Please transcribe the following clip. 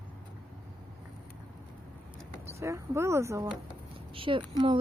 Все, вилизала. Ще.